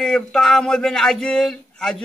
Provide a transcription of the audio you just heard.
بطعم ابن عجيل.